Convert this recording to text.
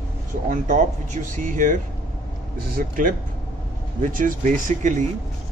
So on top, which you see here, this is a clip which is basically